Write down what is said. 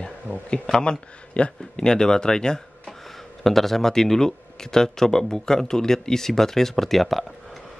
Oke, aman ya. Ini ada baterainya. Sebentar saya matiin dulu. Kita coba buka untuk lihat isi baterainya seperti apa.